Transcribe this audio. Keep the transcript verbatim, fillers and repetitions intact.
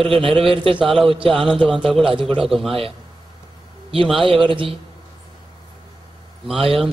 నెరవేరితే చాలా వచ్చే ఆనందం అంతా కూడా అది కూడా ఒక మాయ. ఈ మాయ ఎవరిది? మాయాం.